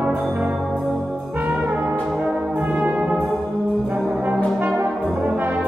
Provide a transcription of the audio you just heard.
(no speech)